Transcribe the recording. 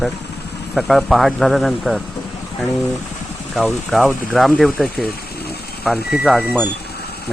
सकाळ पहाट झाल्यानंतर आणि गाव ग्रामदेवतेचे पालखीचं आगमन.